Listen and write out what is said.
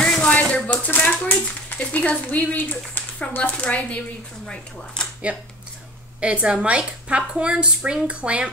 Wondering why their books are backwards? It's because we read from left to right and they read from right to left. Yep. It's a Mike Popcorn Spring Clamp.